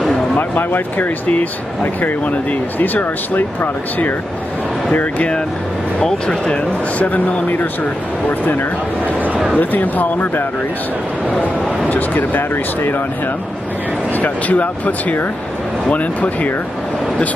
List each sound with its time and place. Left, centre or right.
0.4 s speech: left
5.9 s speech: centre
7.0 s speech: left
8.3 s speech: left
11.2 s speech: left
11.9 s speech: left
14.1 s speech: left